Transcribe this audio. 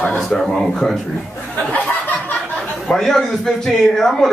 I can start my own country. My youngest is 15, and I'm on the